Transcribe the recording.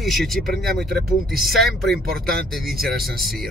Ci prendiamo i tre punti, sempre importante vincere a San Siro.